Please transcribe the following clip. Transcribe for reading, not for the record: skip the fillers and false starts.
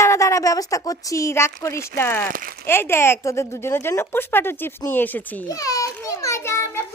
দাঁড়া দাঁড়া, ব্যবস্থা করছি, রাগ করিস না। এই দেখ, তোদের দুজনের জন্য পুষ্পাটু চিপস নিয়ে এসেছি। কি মজা, আমরা।